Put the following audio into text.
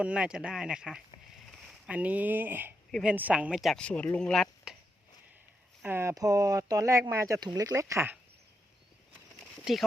น่าจะได้นะคะ อันนี้พี่เพนสั่งมาจากสวนลุงรัต พอตอนแรกมาจะถุงเล็ก ๆ ค่ะ ที่เขา